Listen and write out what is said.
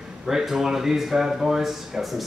Right to one of these bad boys. Got some